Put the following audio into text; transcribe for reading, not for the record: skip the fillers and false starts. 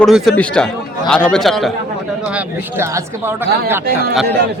গরু হচ্ছে 20টা, আর হবে 4টা। হ্যাঁ, 20টা। আজকে 12টা, কালকে 8টা। 8টা।